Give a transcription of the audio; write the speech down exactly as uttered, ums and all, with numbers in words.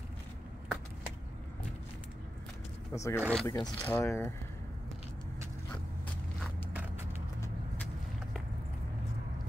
Looks like it rubbed against the tire.